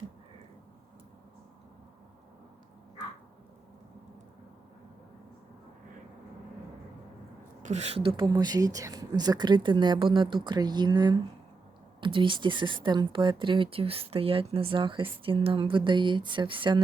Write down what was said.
Прошу, допоможіть закрити небо над Україною. 200 систем патріотів стоять на захисті, нам видається вся.